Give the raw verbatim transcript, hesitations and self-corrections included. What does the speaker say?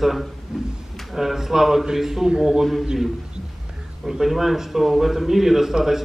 Слава Христу, Богу любви. Мы понимаем, что в этом мире достаточно.